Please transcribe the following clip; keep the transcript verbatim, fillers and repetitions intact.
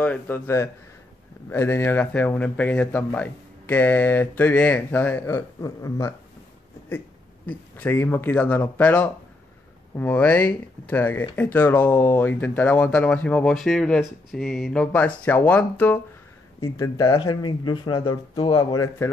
Entonces he tenido que hacer un pequeño stand-by. Que estoy bien, ¿sabes? Seguimos quitando los pelos, como veis. O sea que esto lo intentaré aguantar lo máximo posible. Si no pasa, si aguanto, intentaré hacerme incluso una tortuga por este lado.